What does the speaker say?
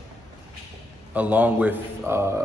Along with